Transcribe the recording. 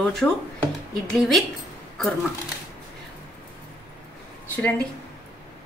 రోజు ఇడ్లీ విత్ కుర్మా. చూడండి.